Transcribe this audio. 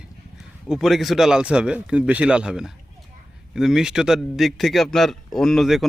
উপরে কিছুটা লালচে হবে, কিন্তু বেশি লাল হবে না। কিন্তু মিষ্টতার দিক থেকে আপনার অন্য যে কোনো।